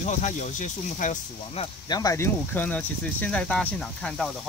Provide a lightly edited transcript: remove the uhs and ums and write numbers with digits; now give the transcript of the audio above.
后它有一些树木它有死亡，那205棵呢，其实现在大家现场看到的话。